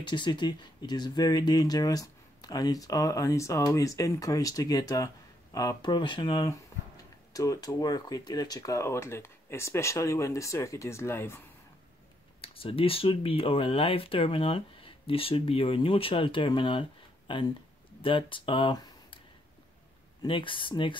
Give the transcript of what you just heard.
Electricity, it is very dangerous, and it's always encouraged to get a professional to work with electrical outlet, especially when the circuit is live. So this should be our live terminal, this should be our neutral terminal, and that next.